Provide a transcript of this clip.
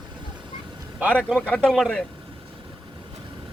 ಕಾರ್ಯಕ್ರಮ ಕರೆಕ್ಟಾಗಿ ಮಾಡ್ರಿ.